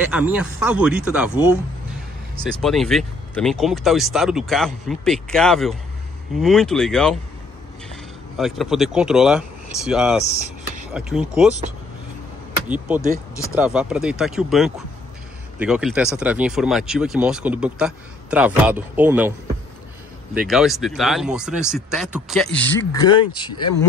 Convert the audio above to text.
É a minha favorita da Volvo. Vocês podem ver também como que tá o estado do carro, impecável, muito legal. Aqui para poder controlar aqui o encosto e poder destravar para deitar aqui o banco. Legal que ele tem essa travinha informativa que mostra quando o banco tá travado ou não. Legal esse detalhe. Mostrando esse teto que é gigante, é muito.